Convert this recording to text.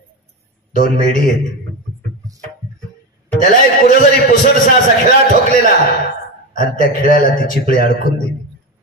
दोन मेढी आहेत. त्याला एक कुठेतरी पुसटसा असा खिळा ठोकलेला आणि त्या खिळ्याला ती चिपळी अडकून दिली.